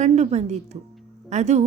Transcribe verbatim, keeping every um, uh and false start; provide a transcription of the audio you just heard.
ಕಂಡುಬಂದಿತು. ಅದು.